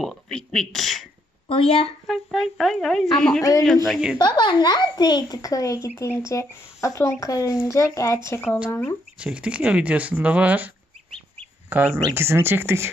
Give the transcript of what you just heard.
Vik vik. Oya. Ay ay ay ay. Ama öyle. Baba neredeydi köye gidince atom karınca gerçek olanı? Çektik ya, videosunda var. Kazla ikisini çektik.